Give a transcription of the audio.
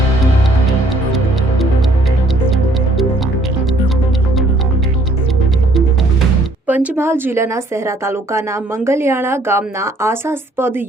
પંચમહાલ જિલ્લાના શહેરા તાલુકાના મંગલિયાણા ગામના આશાસ્પદ.